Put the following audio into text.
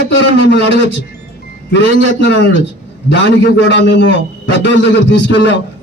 చేస్తున్నారని మమ్మల్ని అడగచ్చు, మీరు ఏం చేస్తున్నారని అడగచ్చు. దానికి కూడా మేము పెద్దోళ్ళ దగ్గర తీసుకెళ్ళాం.